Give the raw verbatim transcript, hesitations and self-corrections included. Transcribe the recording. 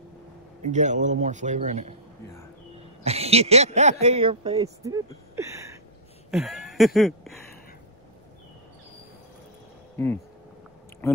And get a little more flavor in it. Yeah. Yeah, your face, dude. Hmm.